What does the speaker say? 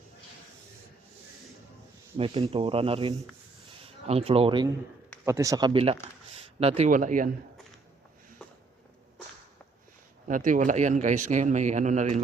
May pintura na rin ang flooring, pati sa kabila. Dati wala yan. Dati wala yan guys. Ngayon may ano na rin.